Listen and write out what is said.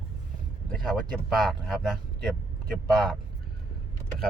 ได้ข่าวว่าเจ็บปากนะครับนะเจ็บปาก นะครับ